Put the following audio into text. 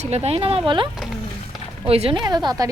ছিল, তাই না মা বলো? ওই জন্যই এত তাড়াতাড়ি।